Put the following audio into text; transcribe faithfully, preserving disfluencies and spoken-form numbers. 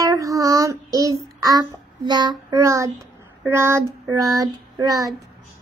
Home is up the road, road, road, road.